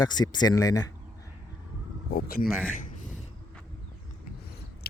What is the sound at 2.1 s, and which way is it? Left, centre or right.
Speech, left.